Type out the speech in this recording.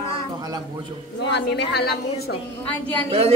No jala mucho. No, a mí me jala mucho. Pero